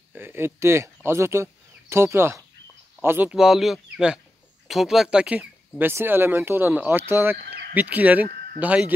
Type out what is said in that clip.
Ettiği azotu toprağa azot bağlıyor ve topraktaki besin elementi oranını artırarak bitkilerin daha iyi.